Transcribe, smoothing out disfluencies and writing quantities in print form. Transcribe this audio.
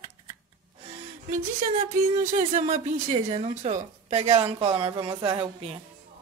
Me diz, não sou uma pincheja, não sou. Pega ela no colo, amor, pra mostrar a roupinha.